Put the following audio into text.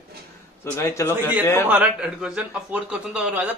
तो गाइस चलो करते हैं हमारा थर्ड क्वेश्चन। अब फोर्थ क्वेश्चन तो और।